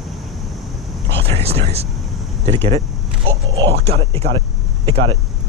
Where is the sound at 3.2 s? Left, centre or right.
Right.